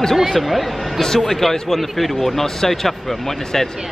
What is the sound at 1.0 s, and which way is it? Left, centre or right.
A man's voice, centre.